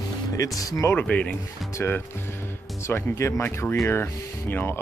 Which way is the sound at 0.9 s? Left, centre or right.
Centre.